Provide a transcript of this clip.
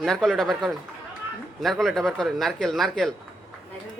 নারকেল এটা বের করেন, নারকেল এটা বের করেন, নারকেল নারকেল।